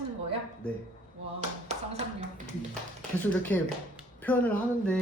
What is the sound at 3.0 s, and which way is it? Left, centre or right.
Speech, centre.